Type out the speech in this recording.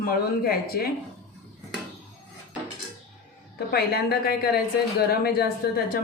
मळून घ्यायचे. तर पहिल्यांदा काय करायचं आहे, गरम आहे जास्त त्याच्या.